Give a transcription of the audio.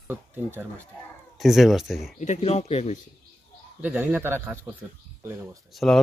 3-4 মাস থেকে। 3-4 মাস থেকে। এটা কিরকম ক্র্যাক হয়েছে? এটা জানি না, তারা কাজ করছে অবস্থায়।